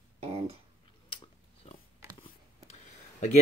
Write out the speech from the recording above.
And So, again,